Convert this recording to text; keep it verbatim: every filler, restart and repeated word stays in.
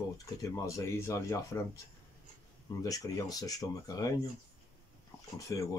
Que tem mais aí, ali à frente, uma das crianças estão uma carrinha, quando foi agora.